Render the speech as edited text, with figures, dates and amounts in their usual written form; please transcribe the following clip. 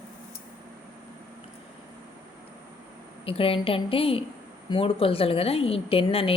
ఇక్కడ ఏంటంటే 3 కొలతలు కదా, ఈ 10 అనేది.